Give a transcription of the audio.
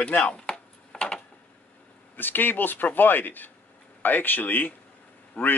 But now, the cables provided are actually really